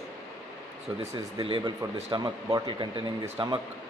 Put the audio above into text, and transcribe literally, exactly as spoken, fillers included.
So this is the label for the stomach bottle containing the stomach.